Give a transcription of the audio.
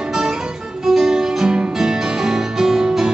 (no speech)